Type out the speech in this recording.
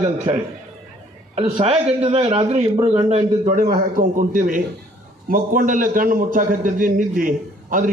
ಅಂತ ಹೇಳಿ. ಅಲ್ಲಿ ಸಾಯಕತ್ತಿದಾಗ ರಾತ್ರಿ ಇಬ್ಬರು ಗಂಡ ಹೆಂಡತಿ ತೊಡೆ ಮ್ಯಾಗ್ ಹಾಕೊಂಡು ಕುಂತೀವಿ. ಮಕ್ಕೊಂಡಲ್ಲೇ ಕಣ್ಣು ಮುಚ್ಚಾಕತ್ತೈತಿ, ನಿದ್ದೆ. ಆದ್ರೆ.